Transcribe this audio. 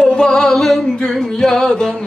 Ovalım dünyadan.